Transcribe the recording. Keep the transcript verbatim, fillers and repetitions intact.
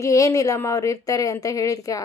ಏನಿಲ್ಲಮ್ಮ, ಅವ್ರು ಇರ್ತಾರೆ ಅಂತ ಹೇಳಿದ್ಕೆ.